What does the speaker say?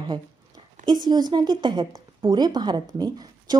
है। इस योजना के तहत पूरे भारत में।